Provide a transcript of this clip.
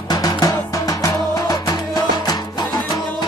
(no speech)